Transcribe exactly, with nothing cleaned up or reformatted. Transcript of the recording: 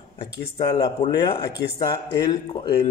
Aquí está la polea, aquí está el, el